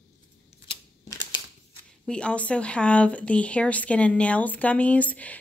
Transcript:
We also have the hair, skin, and nails gummies.